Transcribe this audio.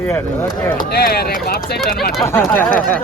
అంటే రేపు ఆబ్సెంట్ అనమాట.